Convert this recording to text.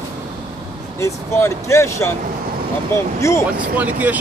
Is fornication among you. What is fornication?